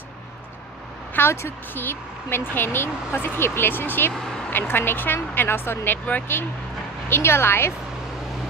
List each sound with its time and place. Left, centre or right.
1.2 s speech: left
4.1 s a sound: centre
4.5 s speech: left
7.1 s speech: left